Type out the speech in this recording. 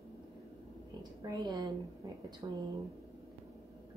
Paint it right in, right between.